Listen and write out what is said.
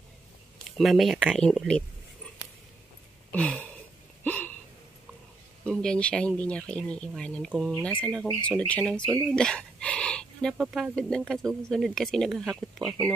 Mamaya kain ulit. Diyan siya, hindi niya ako iniiwanan. Kung nasan ako, sunod siya ng sunod. Napapagod ng kasusunod kasi naghahakot po ako ng